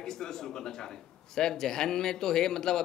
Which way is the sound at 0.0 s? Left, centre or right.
Centre.